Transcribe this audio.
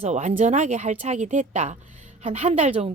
완전하게 활착이 됐다. 한 한 달 정도.